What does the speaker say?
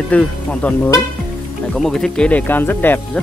Hoàn toàn mới. Này, có một cái thiết kế đề can rất đẹp, rất.